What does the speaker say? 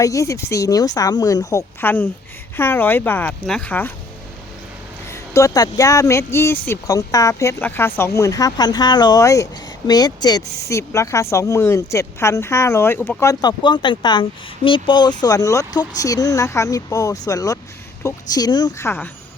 124 นิ้ว 36,500 บาทนะคะ ตัวตัดหญ้าเมตร20ของตาเพชรราคา 25,500 เมตร70 ราคา 27,500 อุปกรณ์ต่อพ่วงต่างๆ มีโปรส่วนลดทุกชิ้นนะคะ มีโปรส่วนลดทุกชิ้นค่ะ